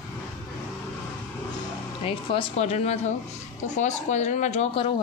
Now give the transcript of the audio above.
Right? First ક્વોડ્રન્ટમાં થયો, તો first ક્વોડ્રન્ટમાં draw કરવો.